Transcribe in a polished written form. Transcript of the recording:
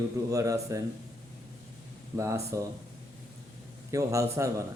YouTuber আছেন বা আছো, কেউ হাল ছাড়বা না।